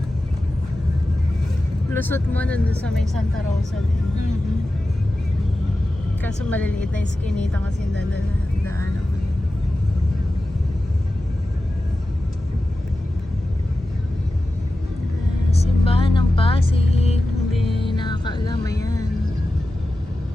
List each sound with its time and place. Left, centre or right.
1.9 s speech: centre
6.2 s speech: centre
15.6 s vehicle: centre
17.6 s music: centre